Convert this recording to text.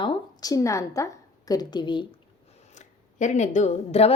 ನಾವು ಚಿನ್ನ ಅಂತ ಕರಿತೀವಿ. ಎರಡನೇದು ದ್ರವ.